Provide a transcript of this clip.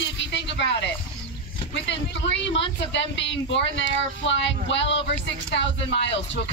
If you think about it. Within 3 months of them being born, they are flying well over 6,000 miles to a